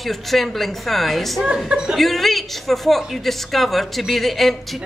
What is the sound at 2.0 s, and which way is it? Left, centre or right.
Speech, centre.